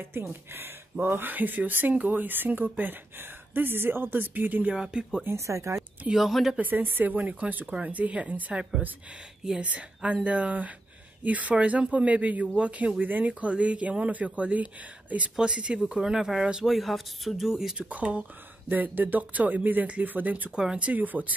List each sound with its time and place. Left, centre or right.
0.0 s speech: right
4.7 s speech: centre
5.2 s speech: right
6.1 s speech: centre
6.6 s speech: right
7.2 s speech: right
13.3 s speech: right
15.3 s speech: centre
16.0 s speech: centre
17.7 s speech: right
20.5 s speech: centre
20.8 s speech: right